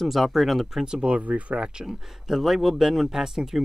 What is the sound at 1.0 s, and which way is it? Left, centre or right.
Speech, right.